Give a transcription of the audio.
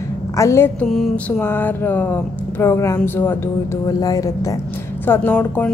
ಅಲ್ಲೇ ತುಂಬ ಸುಮಾರು ಪ್ರೋಗ್ರಾಮ್ಸು ಅದು ಇದು ಎಲ್ಲ ಇರುತ್ತೆ. ಸೊ ಅದು ನೋಡ್ಕೊಂಡು.